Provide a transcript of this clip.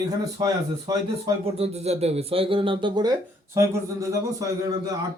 এখানে 6 আছে, 6 দিয়ে 6 পর্যন্ত যেতে হবে। 6 করে নামতে পরে 6 পর্যন্ত যাবো, 6 করে নামতে 8।